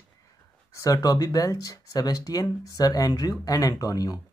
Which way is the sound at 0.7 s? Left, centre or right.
Left.